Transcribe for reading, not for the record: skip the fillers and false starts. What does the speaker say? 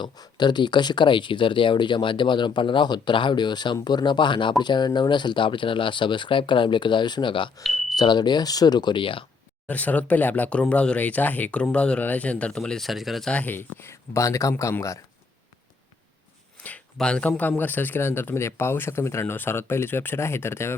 तर ती कशी करायची, तर ते या व्हिडिओच्या माध्यमातून पाहणार आहोत. तर हा व्हिडिओ संपूर्ण पाहा. आपल्या चॅनल नवीन असेल तर आपल्या चॅनलला सबस्क्राईब करा, बेल जाऊ विसरू नका. चला, व्हिडिओ सुरू करूया. तर सर्वात पहिले आपला क्रोम ब्राउझर यायचा आहे. क्रोम ब्राउझर आल्याच्यानंतर तुम्हाला सर्च करायचं आहे बांधकाम कामगार. बांधकाम कामगार सर्च केल्यानंतर तुम्ही ते पाहू शकता मित्रांनो, सर्वात पहिलीच वेबसाईट आहे. तर त्या.